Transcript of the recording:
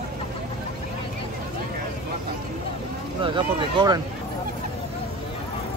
Acá porque cobran.